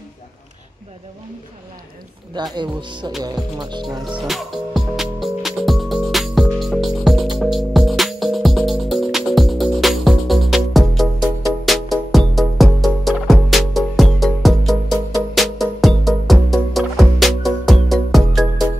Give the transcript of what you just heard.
But the one color is That it was so, yeah, much nicer.